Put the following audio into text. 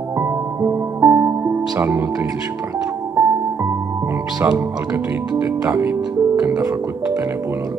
Psalmul 34. Un psalm alcătuit de David când a făcut pe nebunul.